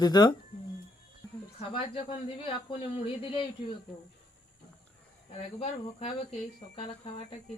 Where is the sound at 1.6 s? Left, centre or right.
Left.